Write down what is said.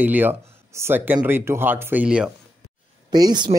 Failure secondary to heart failure.